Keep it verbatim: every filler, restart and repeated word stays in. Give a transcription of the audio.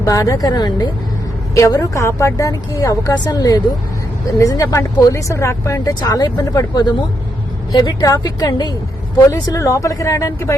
బాధాకరం అండి. ఎవరు కాపాడడానికి అవకాశం లేదు. నిజం చెప్పాలంటే పోలీసులు రాకపోయింటే చాలా ఇబ్బంది పడిపోదాము. హెవీ ట్రాఫిక్ అండి. పోలీసులు లోపలికి రావడానికి బయట.